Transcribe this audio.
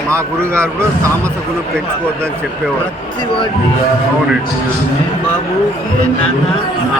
మా గురుగారు కూడా తామస గుణం పెంచుకోవద్దని చెప్పేవారు. ప్రతి వాడిని. అవునండి. బాబు, నాన్న.